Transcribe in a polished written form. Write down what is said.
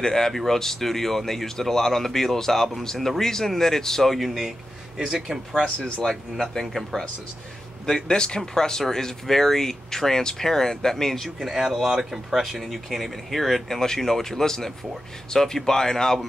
At Abbey Road Studio, and they used it a lot on the Beatles albums. And the reason that it's so unique is it compresses like nothing compresses. This compressor is very transparent. That means you can add a lot of compression and you can't even hear it unless you know what you're listening for. So if you buy an album